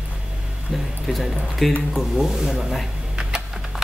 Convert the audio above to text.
Đây, cái giai đoạn kê lên cột gỗ là đoạn này.